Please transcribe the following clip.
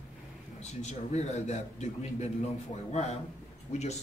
Now, since I realize that the green been long for a while, we just